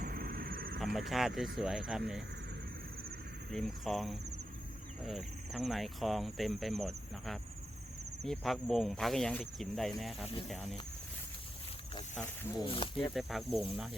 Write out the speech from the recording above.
ธรรมชาติที่สวยครับนี่ ริมคลอง ทั้งในคลองเต็มไปหมดนะครับ มีผักบงผักอิหยังที่กินได้แน่ครับอยู่แถวนี้ ผักบงที่แต่ผักบงเนาะ